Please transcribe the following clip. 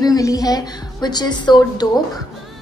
भी मिली है, which is so dope.